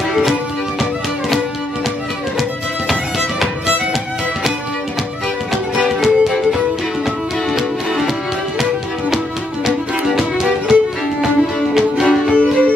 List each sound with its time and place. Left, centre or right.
0.2 s music: centre
2.9 s music: centre
5.9 s music: centre
7.5 s music: centre
9.7 s music: centre
12.3 s music: left